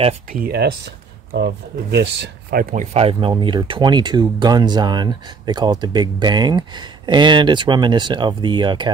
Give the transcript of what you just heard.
FPS of this 5.5 millimeter 22 Gunzon. They call it the Big Bang, and it's reminiscent of the